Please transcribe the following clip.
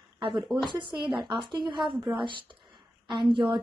I would also say that after you have brushed and your